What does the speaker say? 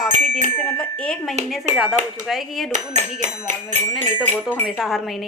काफ़ी दिन से, मतलब एक महीने से ज़्यादा हो चुका है कि ये डुगू नहीं गए हैं मॉल में घूमने, नहीं तो वो तो हमेशा हर महीने।